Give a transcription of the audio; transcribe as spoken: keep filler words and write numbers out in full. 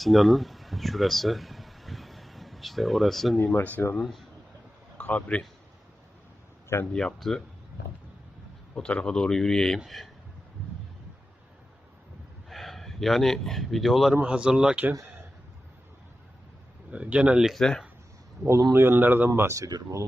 Sinan'ın şurası. İşte orası Mimar Sinan'ın kabri. Kendi yaptığı. O tarafa doğru yürüyeyim. Yani videolarımı hazırlarken genellikle olumlu yönlerden bahsediyorum. Olumlu